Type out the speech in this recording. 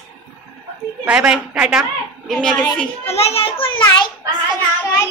Bye bye, tata, give me a kissy. हमारे channel को like.